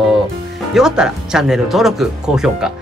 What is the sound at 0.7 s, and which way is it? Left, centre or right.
Speech, centre.